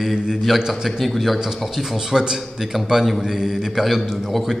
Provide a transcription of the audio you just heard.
Les directeurs techniques ou directeurs sportifs, on souhaite des campagnes ou des périodes de recrutement.